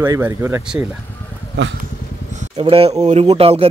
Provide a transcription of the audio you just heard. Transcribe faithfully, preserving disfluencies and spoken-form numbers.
വൈബായിരിക്കും, ഒരു രക്ഷയില്ല. ഇവിടെ ഒരു കൂട്ടം ആൾക്കാർ.